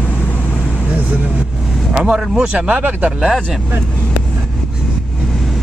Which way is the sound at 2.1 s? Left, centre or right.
Centre.